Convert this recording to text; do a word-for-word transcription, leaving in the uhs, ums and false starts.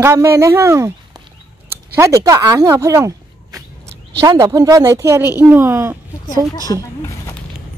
Cái mẹ này ha, sao để có á hả phải không? Sáng đầu phân cho này theo đi nhua số chỉ.